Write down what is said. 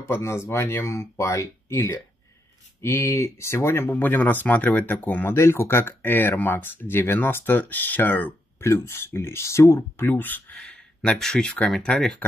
Под названием Паль Или. И сегодня мы будем рассматривать такую модельку, как Air Max 90 Surplus или Surplus. Напишите в комментариях, как.